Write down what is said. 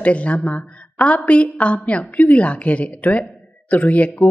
တဲ့လမ်းမှာအားပေးအားမြှောက်ပြုလာခဲ့တဲ့အတွက်သူတို့ရဲ့ကို